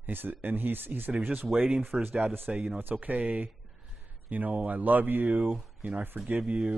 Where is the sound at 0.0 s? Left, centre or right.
Right.